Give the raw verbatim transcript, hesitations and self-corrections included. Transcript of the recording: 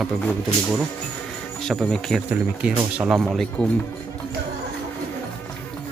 Sampai buru tuli buru, sampai mikir tuli mikir. Wassalamualaikum.